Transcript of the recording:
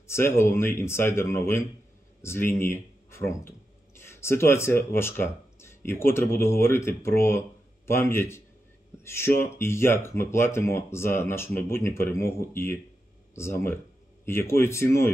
Це головний інсайдер новин з лінії фронту. Ситуація важка. І вкотре буду говорити про пам'ять, що і як ми платимо за нашу майбутню перемогу і за мир. І якою ціною.